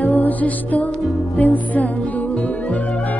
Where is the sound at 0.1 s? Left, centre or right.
Left.